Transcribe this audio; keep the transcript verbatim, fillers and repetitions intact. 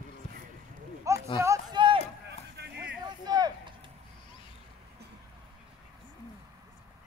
Chodźcie, chodźcie! Łysy, łysy!